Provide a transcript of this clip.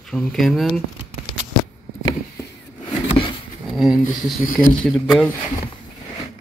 From Canon. And this is, you can see the belt.